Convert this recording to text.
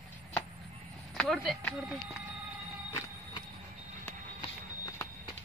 छोड़ दे, छोड़ दे।